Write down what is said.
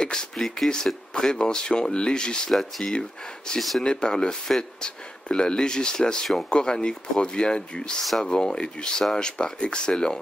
Expliquer cette prévention législative si ce n'est par le fait que la législation coranique provient du savant et du sage par excellence?